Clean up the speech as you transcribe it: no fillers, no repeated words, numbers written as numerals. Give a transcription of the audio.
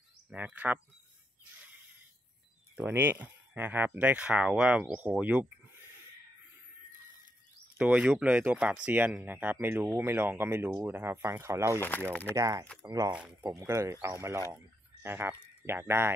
นะครับ ตัวนี้นะครับได้ข่าวว่าโอ้โหยุบ ตัวยุบเลยตัวปราบเซียนนะครับ ไม่รู้ไม่ลองก็ไม่รู้นะครับ ฟังเขาเล่าอย่างเดียวไม่ได้ต้องลองผมก็เลยเอามาลองนะครับ อยากได้